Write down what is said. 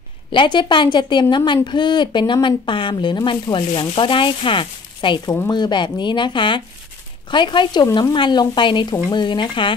และเจ๊ปานจะเตรียมน้ำมันพืชเป็นน้ำมันปาล์มหรือน้ำมันถั่วเหลืองก็ได้ค่ะ ใส่ถุงมือแบบนี้นะคะ ค่อยๆจุ่มน้ำมันลงไปในถุงมือนะคะ